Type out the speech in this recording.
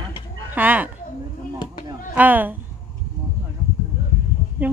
Hả?